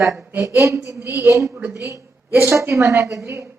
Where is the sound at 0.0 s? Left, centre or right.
Centre.